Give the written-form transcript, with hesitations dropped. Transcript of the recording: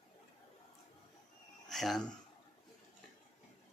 Ayan.